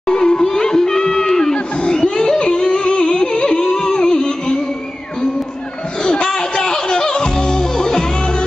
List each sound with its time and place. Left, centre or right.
0.1 s music: left
6.0 s music: left